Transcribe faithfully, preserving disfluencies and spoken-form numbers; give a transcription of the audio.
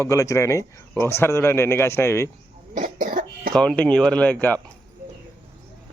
మొగ్గలు వచ్చినాయని. ఒకసారి చూడండి ఎన్ని కాసినాయి ఇవి. కౌంటింగ్ ఎవరు లేక.